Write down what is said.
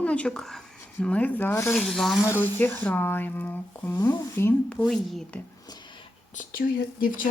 Ми зараз з вами розіграємо, кому він поїде. Що я, дівчата?